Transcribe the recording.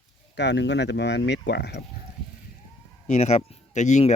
ก้าวหนึ่งก็น่าจะประมาณเมตรกว่าครับ นี่นะครับ จะยิงแบบ